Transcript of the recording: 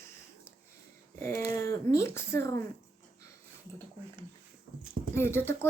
Міксером До такої пінки. До такої.